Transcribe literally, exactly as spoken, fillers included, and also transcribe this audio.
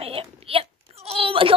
Yep, yep. Oh my god.